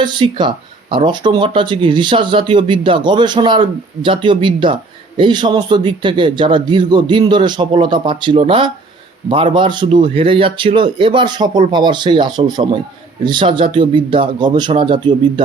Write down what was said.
শিক্ষা। আর অষ্টম ঘরটা হচ্ছে কি রিসার্চ জাতীয় বিদ্যা, গবেষণার জাতীয় বিদ্যা। এই সমস্ত দিক থেকে যারা দীর্ঘদিন ধরে সফলতা পাচ্ছিল না, বারবার শুধু হেরে যাচ্ছিল, এবার সফল পাওয়ার সেই আসল সময়। রিসার্চ জাতীয় বিদ্যা, গবেষণা জাতীয় বিদ্যা।